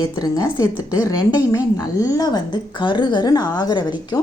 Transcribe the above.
சேர்த்துருங்க. சேர்த்துட்டு ரெண்டையுமே நல்லா வந்து கருகருன்னு ஆகிற வரைக்கும்.